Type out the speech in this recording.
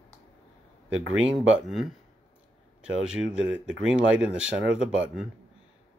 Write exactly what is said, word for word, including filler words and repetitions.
The green button tells you that it, the green light in the center of the button.